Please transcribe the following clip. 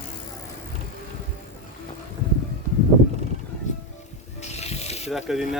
Será que.